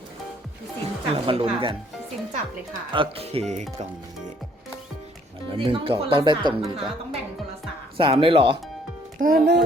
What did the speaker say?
พี่ซิมจับ เรามาลุ้นกัน พี่ซิมจับเลยค่ะ โอเคกล่องนี้มาแล้วหนึ่งกล่องต้องได้ตรงนี้ปะ ต้องแบ่งคนละสาม สามเลยเหรอตายแล้ว